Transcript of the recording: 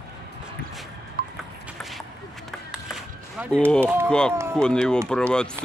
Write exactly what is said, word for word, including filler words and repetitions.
Ох, как он его провоцирует.